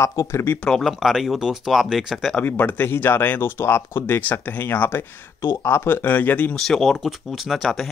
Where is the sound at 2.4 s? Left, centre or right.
Left.